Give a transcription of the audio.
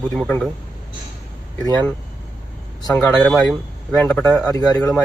ബുദ്ധിമുട്ടുണ്ട്. ഇത് ഞാൻ സംഘാടകരുമായും വേണ്ടപ്പെട്ട അധികാരികളുമായും.